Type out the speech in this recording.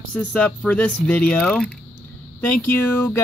This up for this video. Thank you.